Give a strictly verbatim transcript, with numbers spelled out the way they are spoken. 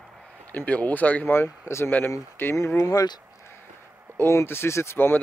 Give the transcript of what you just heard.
Im Büro, sage ich mal, also in meinem Gaming Room halt. Und es ist jetzt momentan